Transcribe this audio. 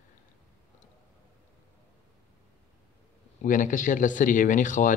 وێنەکەشیان لەسەری هەیە، وێنەی.